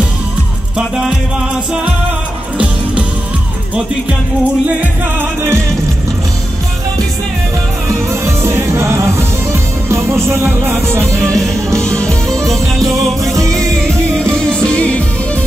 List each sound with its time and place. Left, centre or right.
0.7 s music: centre
8.1 s music: right
11.8 s music: centre
12.5 s music: right
14.7 s music: centre